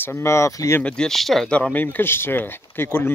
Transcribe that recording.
اما في الايامات ديال الشتاء هذا راه ما يمكنش كيكون.